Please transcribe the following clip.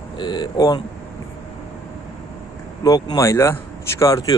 10 lokmayla çıkartıyoruz.